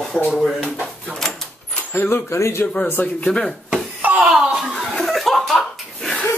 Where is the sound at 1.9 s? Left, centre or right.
Left.